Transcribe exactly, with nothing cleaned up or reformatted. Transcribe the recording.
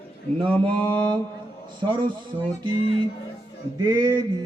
নম সরস্বতী দেবী।